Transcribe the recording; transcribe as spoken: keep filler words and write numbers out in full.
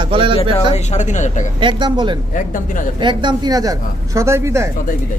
গলায় লাল পেয়ারটা? সাড়ে তিন হাজার টাকা। একদম বলেন। একদম তিন হাজার টাকা। একদম তিন হাজার। হ্যাঁ। সদাই বিদায়। সদাই বিদায়।